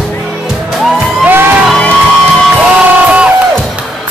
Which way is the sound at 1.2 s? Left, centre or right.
Right.